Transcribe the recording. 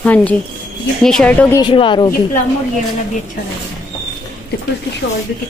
हाँ जी, ये शर्ट होगी, ये शलवार होगी। प्लम और ये वाला भी अच्छा लग रहा है। देखो इसकी शॉल भी।